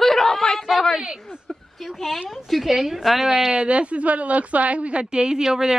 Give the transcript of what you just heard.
Look at all my cards. Two kings. Two kings. Anyway, this is what it looks like. We got Daisy over there.